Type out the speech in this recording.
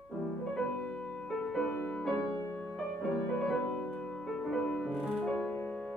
(no speech)